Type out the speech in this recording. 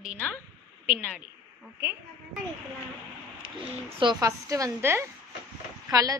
அப்படின்னா பின்னாடி. Okay, so first வந்து கலர்.